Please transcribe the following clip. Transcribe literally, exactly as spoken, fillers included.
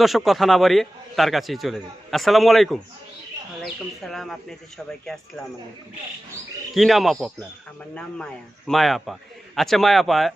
দর্শক, কথা না বাড়িয়ে তার কাছেই চলে যাই। আসসালামু আলাইকুম। ওয়ালাইকুম সালাম, আপনাদের সবাইকে আসসালামু আলাইকুম। কি নাম আপু আপনার? আমার নাম মায়া। মায়া আপা। আচ্ছা মায়া আপা।